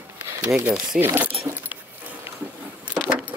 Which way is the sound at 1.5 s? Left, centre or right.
Right.